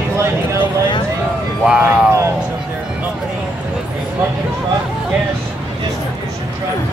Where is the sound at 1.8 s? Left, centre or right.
Centre.